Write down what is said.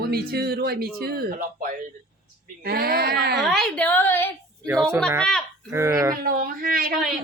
มีชื่อด้วยมีชื่อ ลองปล่อยวิ่ง อ่า เฮ้ยเดี๋ยว เดี๋ยว ลงมาครับ เออ มันร้องไห้ทั้ง